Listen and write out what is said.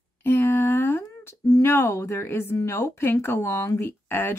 And no, there is no pink along the edge.